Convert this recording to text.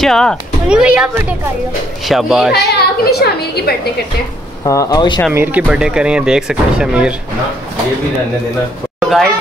क्या? भैया बर्थडे कर लो। शाबाश। शामीर की बर्थडे करते हैं। हाँ आओ शामीर की बर्थडे करें, देख सकते हैं शामीर। ये भी रहने देना। गाइस।